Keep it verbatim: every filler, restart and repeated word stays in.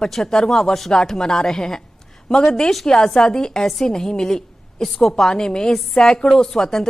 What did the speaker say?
पचहत्तरवां वर्षगांठ मना रहे हैं, मगर देश की आजादी ऐसे नहीं मिली। इसको पाने में सैकड़ों स्वतंत्र।